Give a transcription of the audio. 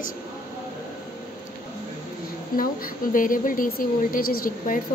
Now variable DC voltage is required for